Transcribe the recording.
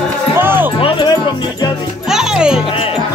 Oh, all the way from New Jersey. Hey.